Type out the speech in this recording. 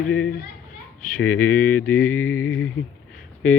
সেদিন।